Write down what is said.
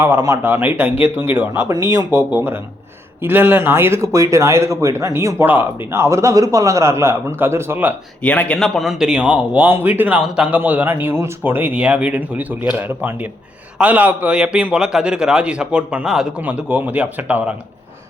வரமாட்டா, நைட் அங்கேயே தூங்கிடுவானா, அப்போ நீயும் போங்கிறாங்க. இல்லை இல்லை நான் எதுக்கு போயிட்டுனா நீயும் போடா அப்படின்னா அவர் தான் விருப்பம் இல்லைங்கிறார்ல அப்படின்னு கதிர் சொல்ல, எனக்கு என்ன பண்ணணும்னு தெரியும், உன் வீட்டுக்கு நான் வந்து தங்கும் போது வேணா நீ ரூல்ஸ் போடு, இது என் வீடுன்னு சொல்லிடுறாரு பாண்டியன். அதில் எப்பயும் போல் கதிருக்கு ராஜி சப்போர்ட் பண்ணால் அதுக்கும் வந்து கோமதி அப்செட் ஆகிறாங்க.